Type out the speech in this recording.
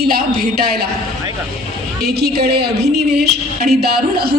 भेटायला. एकीकडे अभिनिवेश आणि दारुण.